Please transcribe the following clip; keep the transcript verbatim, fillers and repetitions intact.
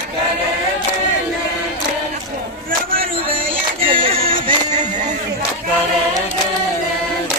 Rogoru be yajabe.